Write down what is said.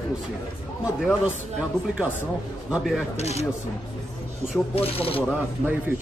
Uma delas é a duplicação da BR-365. O senhor pode colaborar na efetivação?